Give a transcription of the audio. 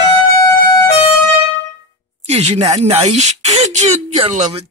Isn't that nice? I love it.